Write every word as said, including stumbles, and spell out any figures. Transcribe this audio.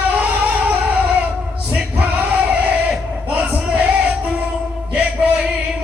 سکھاں اوئے دس دے توں جے کوئی۔